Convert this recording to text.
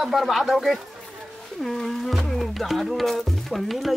बर्बाद हो गए। दारू ला, पन्नी ला।